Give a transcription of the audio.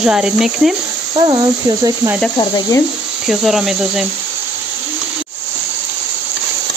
Жарить мекунем. Баъд он пиёзое ки майда кардагем, пиёзҳоро медозем.